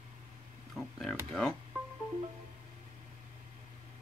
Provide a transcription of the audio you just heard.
Oh, there we go.